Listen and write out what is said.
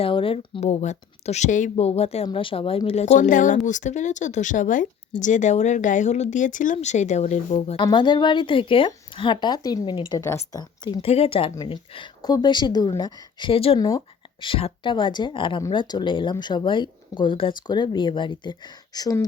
দেওরের বৌভাত। তো সেই বৌভাতে আমরা সবাই মিলে চলে এলাম। বুঝতে পেরেছো তো সবাই? যে দেওরের গায়ে হলুদ দিয়েছিলাম সেই দেওরের বৌভাত। আমাদের বাড়ি থেকে হাঁটা 3 মিনিটের রাস্তা, 3 থেকে 4 মিনিট, খুব বেশি দূর না। সেজন্য 7টা বাজে আর আমরা চলে এলাম সবাই গোছগাছ করে বিয়ে বাড়িতে। সুন্দর।